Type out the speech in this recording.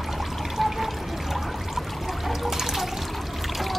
(no speech)